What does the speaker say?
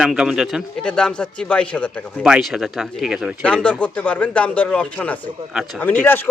দাম কেমন চাচ্ছেন? এটা দাম চাচ্ছি 22,000 টাকা ভাই। 22,000 টাকা, ঠিক আছে ভাই, ছেড়ে দিন। দাম দর করতে পারবেন, দাম দরের অপশন আছে। আচ্ছা, আমি নিরাশ।